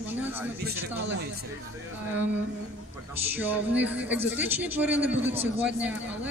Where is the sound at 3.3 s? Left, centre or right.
Centre.